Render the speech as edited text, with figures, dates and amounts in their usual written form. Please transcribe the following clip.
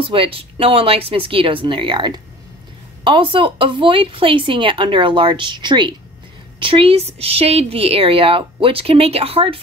Which no one likes mosquitoes in their yard. Also, avoid placing it under a large tree. Trees shade the area, which can make it hard